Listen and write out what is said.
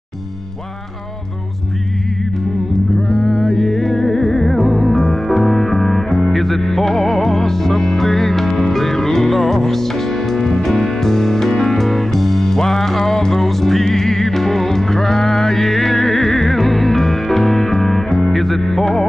Why are those people crying? Is it for something they've lost? Why are those people crying? Is it for